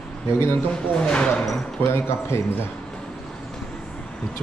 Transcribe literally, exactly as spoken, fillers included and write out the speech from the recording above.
여기는 똥꼬공원이라는 고양이 카페입니다. 이쪽.